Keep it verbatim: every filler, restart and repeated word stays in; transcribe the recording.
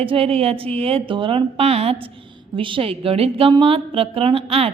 જોઈ રહ્યા છીએ ધોરણ પાંચ, વિષય ગણિત ગમત, પ્રકરણ આઠ.